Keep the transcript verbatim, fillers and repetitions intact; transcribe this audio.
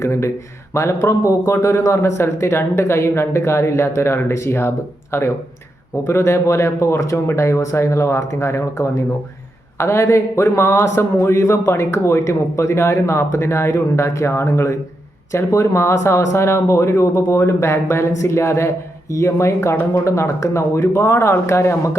ക്കുന്നുണ്ട്. മലപ്പുറം പൂക്കോട്ടൂർ എന്ന് പറഞ്ഞ സ്ഥലത്ത് രണ്ട് കൈയും രണ്ട് കാലും ഇല്ലാത്ത ഒരാളുണ്ട്, ഷിഹാബ്. അറിയോ? മൂപ്പരും ഇതേപോലെ ഇപ്പോൾ കുറച്ച് മുമ്പ് ഡൈവോഴ്സായി എന്നുള്ള വാർത്തയും കാര്യങ്ങളൊക്കെ വന്നിരുന്നു. അതായത് ഒരു മാസം മുഴുവൻ പണിക്ക് പോയിട്ട് മുപ്പതിനായിരം നാൽപ്പതിനായിരം ഉണ്ടാക്കിയ ആണുങ്ങൾ ചിലപ്പോൾ ഒരു മാസം അവസാനമാകുമ്പോൾ ഒരു രൂപ പോലും ബാങ്ക് ബാലൻസ് ഇല്ലാതെ ഇ എം ഐയും കടം കൊണ്ട് നടക്കുന്ന ഒരുപാട് ആൾക്കാരെ നമുക്ക്.